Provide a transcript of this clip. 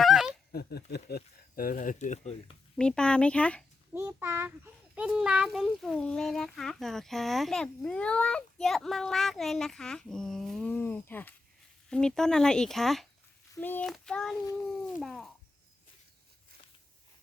เออได้ มีปลาไหมคะ มีปลาเป็นมาเป็นฝูงเลยนะคะ เหรอคะ แบบลวดเยอะมากๆเลยนะคะ อืมค่ะมันมีต้นอะไรอีกคะ มีต้นแบบ